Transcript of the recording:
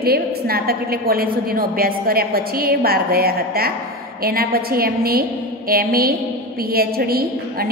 એટલે સ્નાતક એટલે કોલેજ સુધીનો અભ્યાસ કર્યા પછી એ બહાર ગયા હતા. એના પછી એમને એમએ, પીએચડી અને